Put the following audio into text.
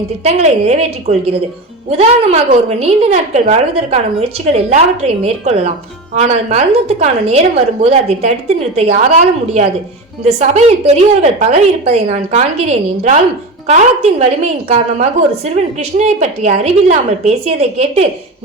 திட்டங்களை நிறைவேற்றிக் கொள்கிறது. உதாரணமாக, ஒருவன் நீண்ட நாட்கள் வாழ்வதற்கான முயற்சிகள் எல்லாவற்றையும் மேற்கொள்ளலாம். ஆனால் மரணத்துக்கான நேரம் வரும்போது அதை தடுத்து நிறுத்த யாராலும் முடியாது. இந்த சபையில் பெரியோர்கள் பலர் இருப்பதை நான் காண்கிறேன். என்றாலும் காலத்தின் வலிமையின் காரணமாக ஒரு சிறுவன் கிருஷ்ணனை பற்றிய அறிவில்லாமல் பேசியதை கேட்டு